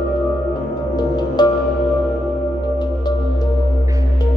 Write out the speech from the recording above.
(no speech)